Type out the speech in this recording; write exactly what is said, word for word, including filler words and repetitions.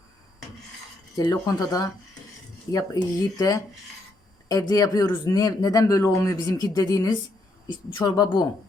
İşte lokantada yap, yiyip de evde yapıyoruz. Niye, neden böyle olmuyor bizimki dediğiniz işte çorba bu.